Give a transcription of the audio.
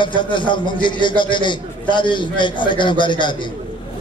76 साल मङ्सिर 1 गते नै चार कार्यक्रम गरेका थिए।